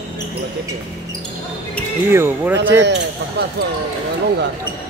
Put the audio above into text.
Bola ceper. Iyo, bola ceper. Pas-pas, bola longgar.